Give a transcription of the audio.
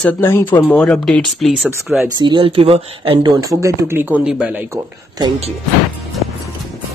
इतना ही। For more updates please subscribe Serial Fever and don't forget to click on the bell icon. Thank you.